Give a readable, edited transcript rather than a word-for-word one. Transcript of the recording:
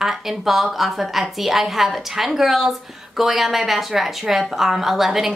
in bulk off of Etsy. I have 10 girls going on my bachelorette trip, 11